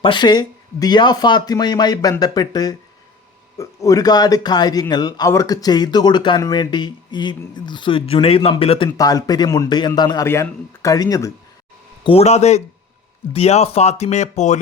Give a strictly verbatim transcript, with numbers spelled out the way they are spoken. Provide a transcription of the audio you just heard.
പക്ഷേ ദിയാ ഫാത്തിമയുമായി ബന്ധപ്പെട്ട് ഒരുപാട് കാര്യങ്ങൾ അവർക്ക് ചെയ്തു കൊടുക്കാൻ വേണ്ടി ഈ ജുനൈദ് നമ്പിലത്തിന് താല്പര്യമുണ്ട് എന്നാണ് അറിയാൻ കഴിഞ്ഞത്. കൂടാതെ ദിയാ ഫാത്തിമയെ പോലെ.